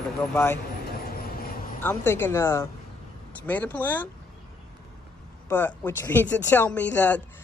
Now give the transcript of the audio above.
To go by. I'm thinking a tomato plant, but which means to tell me that